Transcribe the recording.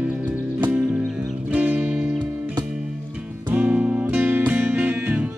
(no speech)